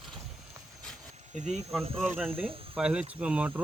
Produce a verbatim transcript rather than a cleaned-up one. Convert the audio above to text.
ఇది కంట్రోలర్ అండి, five HP motor.